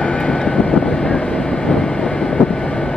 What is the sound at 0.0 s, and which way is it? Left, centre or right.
Vehicle, left.